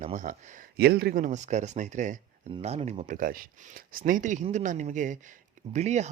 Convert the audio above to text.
ನಮಃ. ಎಲ್ರಿಗೂ ನಮಸ್ಕಾರ ಸ್ನೇಹಿತರೆ, ನಾನು ನಿಮ್ಮ ಪ್ರಕಾಶ್. ಸ್ನೇಹಿತರೆ, ಹಿಂದೆ ನಾನು ನಿಮಗೆ ಬಿಳಿಯ.